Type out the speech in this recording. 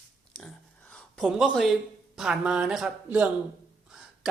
ผมก็เคยผ่านมานะครับ เรื่อง